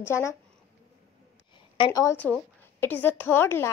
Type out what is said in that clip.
Jana. And also it is the third